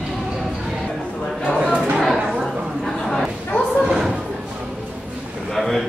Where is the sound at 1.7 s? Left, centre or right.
Right.